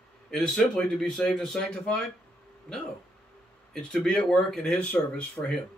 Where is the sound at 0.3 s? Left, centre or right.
Centre.